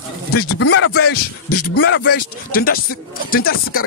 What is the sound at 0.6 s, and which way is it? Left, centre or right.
A man's voice, left.